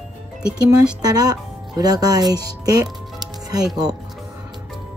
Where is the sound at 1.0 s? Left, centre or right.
Centre.